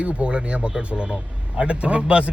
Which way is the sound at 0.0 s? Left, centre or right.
Right.